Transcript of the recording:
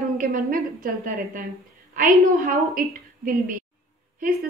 उनके मन में चलता रहता है। I know how it will be. His.